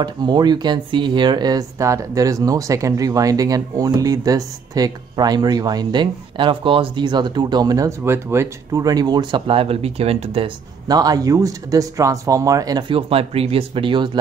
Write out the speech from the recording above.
What more you can see here is that there is no secondary winding and only this thick primary winding. And of course, these are the two terminals with which 220 volt supply will be given to this. Now I used this transformer in a few of my previous videos.